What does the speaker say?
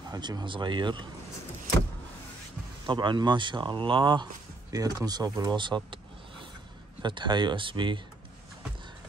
حجمها صغير طبعا ما شاء الله. فيها console بالوسط، فتحة USB.